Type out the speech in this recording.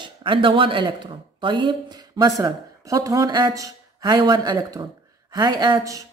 عندها 1 الكترون. طيب مثلا بحط هون H، هاي 1 الكترون، هاي H.